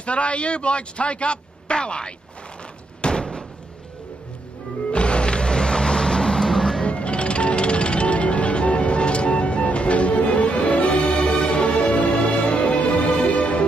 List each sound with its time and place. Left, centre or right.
0.0 s a man's voice: left
3.0 s door: left
4.9 s music: left; by 6.8 s centre
6.8 s music: left